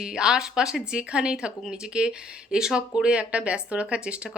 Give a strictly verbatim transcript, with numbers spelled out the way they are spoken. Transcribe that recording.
আশপাশে যেখানেই থাকুক, নিজেকে এসব করে একটা ব্যস্ত রাখার চেষ্টা।